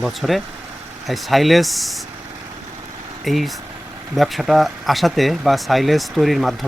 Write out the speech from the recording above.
বছরে। এই সাইলেজ এই ব্যবসাটা আসাতে বা সাইলেজ তৈরির মাধ্যমে।